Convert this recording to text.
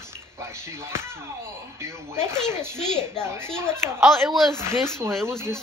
Like she likes to deal with. They can't even see it though. See what's up. Oh, it was this one. It was this.